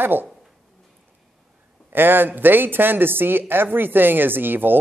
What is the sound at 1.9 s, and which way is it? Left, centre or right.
A man's voice, right.